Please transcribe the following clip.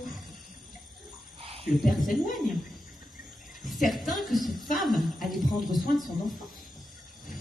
Le père s'éloigne, certain que cette femme allait prendre soin de son enfant.